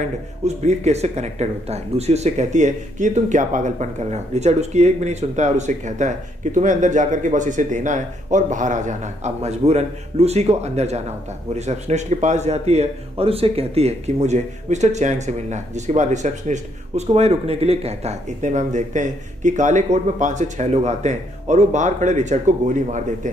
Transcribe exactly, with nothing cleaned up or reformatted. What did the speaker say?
उस brief case से connected होता है। लूसी उससे कहती है कि ये तुम क्या पागलपन कर रहे हो। रिचर्ड उसकी एक भी नहीं सुनता है और उससे कहता है कि तुम्हें अंदर जाकर के बस इसे देना है और बाहर आ जाना है। अब मजबूरन लूसी को अंदर जाना होता है। वो रिसेप्शनिस्ट के पास जाती है और उससे कहती है कि मुझे मिस्टर चैंग से मिलना है, जिसके बाद रिसेप्शनिस्ट उसको वहीं रुकने के लिए कहता है। इतने में हम देखते हैं कि काले कोट में पांच से छह लोग आते हैं और वो बाहर खड़े रिचर्ड को गोली मार देते हैं।